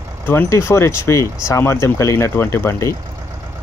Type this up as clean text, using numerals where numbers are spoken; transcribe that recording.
24 HP సామర్థ్యం కలిగినటువంటి బండి.